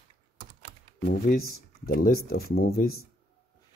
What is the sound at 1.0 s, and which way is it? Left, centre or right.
Speech, left.